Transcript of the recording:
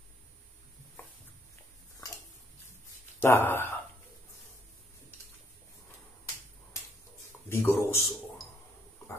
Ah, vigoroso.